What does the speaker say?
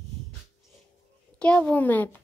क्या वो मैप?